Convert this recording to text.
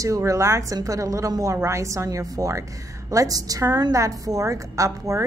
To relax and put a little more rice on your fork. Let's turn that fork upward.